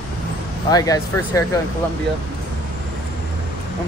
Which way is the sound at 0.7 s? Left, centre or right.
Centre.